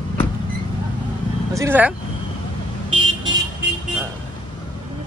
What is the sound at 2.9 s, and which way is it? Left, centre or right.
Vehicle, centre.